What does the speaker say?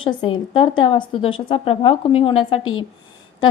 असेल तर त्या वास्तुदोषाचा प्रभाव कमी होण्यासाठी.